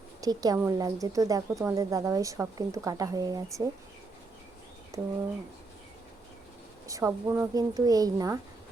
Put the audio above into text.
ঠিক কেমন লাগছে। তো দেখো তোমাদের দাদাভাই সব কিন্তু কাটা হয়ে গেছে। তো সবগুলো কিন্তু এই না।